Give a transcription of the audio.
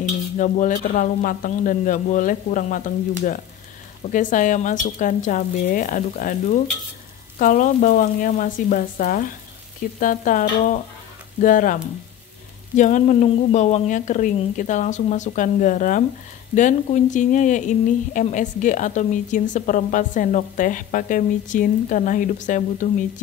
Ini nggak boleh terlalu matang dan nggak boleh kurang matang juga. Oke, saya masukkan cabai, aduk-aduk. Kalau bawangnya masih basah, kita taruh garam. Jangan menunggu bawangnya kering, kita langsung masukkan garam. Dan kuncinya ya ini MSG atau micin seperempat sendok teh. Pakai micin karena hidup saya butuh micin.